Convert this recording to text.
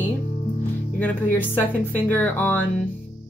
You're going to put your second finger on